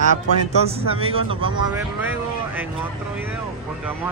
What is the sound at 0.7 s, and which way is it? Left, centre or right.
Speech, centre.